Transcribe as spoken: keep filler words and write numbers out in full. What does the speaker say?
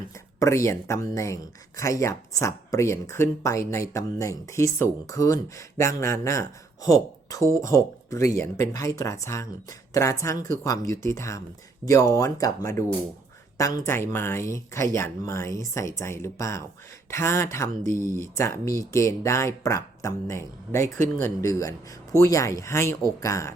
เปลี่ยนตำแหน่ง ขยับสับเปลี่ยนขึ้นไปในตำแหน่งที่สูงขึ้น ดังนั้นน่ะหกทูหกเหรียญเป็นไพ่ตราชั่ง ตราชั่งคือความยุติธรรม ย้อนกลับมาดู ตั้งใจไหม ขยันไหม ใส่ใจหรือเปล่า ถ้าทำดีจะมีเกณฑ์ได้ปรับตำแหน่งได้ขึ้นเงินเดือน ผู้ใหญ่ให้โอกาส